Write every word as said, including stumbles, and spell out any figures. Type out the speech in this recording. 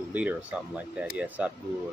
Leader or something like that. Yeah, Sadhguru.